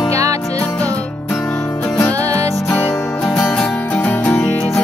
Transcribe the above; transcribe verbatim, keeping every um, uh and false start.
Got to both of us too. He's